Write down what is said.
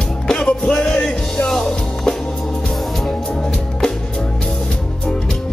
Never played, y'all.